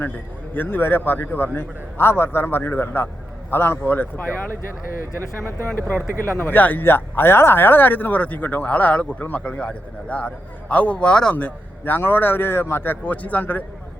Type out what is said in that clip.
ഉണ്ട് എന്ന് വരെ പറഞ്ഞിട്ട് പറഞ്ഞ് ആ വർത്തമാനം പറഞ്ഞിട്ട് വരണ്ട. അതാണ് പോലെ. അയാൾ ജനക്ഷേമത്തിന് വേണ്ടി പ്രവർത്തിക്കില്ല എന്ന് ഇല്ല ഇല്ല, അയാളെ കാര്യത്തിന് പ്രവർത്തിക്കട്ടോ. അയാൾ കുട്ടികളും മക്കളുടെ കാര്യത്തിനല്ല. അത് വേറെ ഒന്ന്, ഞങ്ങളോട് ഒരു മറ്റേ കോച്ചിങ് സെൻറ്റർ.